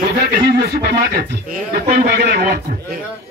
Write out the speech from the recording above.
Ũngĩakĩhirie supermarket ĩkũrugagĩre gwaku.